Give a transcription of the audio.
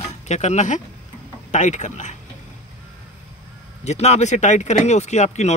क्या करना है, टाइट करना है। जितना आप इसे टाइट करेंगे उसकी आपकी।